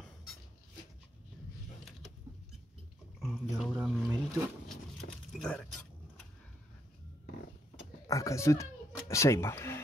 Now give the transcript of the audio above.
De aur am nimerit-o, dar a căzut șaiba.